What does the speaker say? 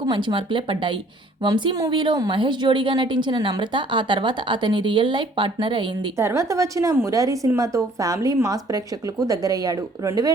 మంచి మార్కులే పడ్డాయి. వంశీ మూవీలో మహేష్ జోడీగా నటించిన నమ్రత ఆ తర్వాత అతని real life partner అయింది. తర్వాత వచ్చిన మురారి సినిమాతో ఫ్యామిలీ మాస్ ప్రేక్షకులకు దగ్గరయ్యాడు.